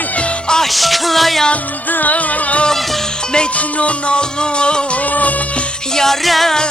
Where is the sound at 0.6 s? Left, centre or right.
Centre.